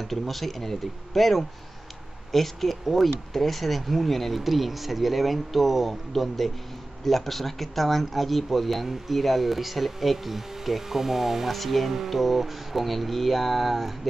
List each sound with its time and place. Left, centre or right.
0.0 s speech: centre
11.5 s speech: centre